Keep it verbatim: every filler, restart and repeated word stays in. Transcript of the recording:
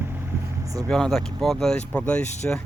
Zrobione takie podejście.